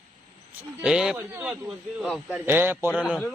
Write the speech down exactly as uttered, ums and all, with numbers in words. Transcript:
ए ए पोरांनो.